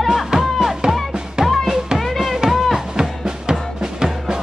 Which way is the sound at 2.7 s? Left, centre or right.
Right.